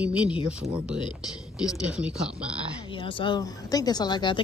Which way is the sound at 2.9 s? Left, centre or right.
Centre.